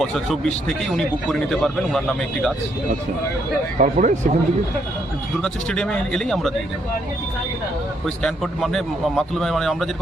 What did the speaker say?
বছর 24 থেকেই উনি বুক করে নিতে পারবেন ওনার নামে একটি গাছ। আচ্ছা, তারপরে সেখান থেকে দুর্গাচক স্টেডিয়ামে এলেই আমরা দিয়ে দেবো। ওই স্ক্যান কোড মানে মাধ্যমে, মানে আমরা যেরকম।